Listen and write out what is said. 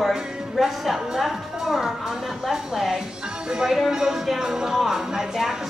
Rest that left forearm on that left leg. The right arm goes down long. My back is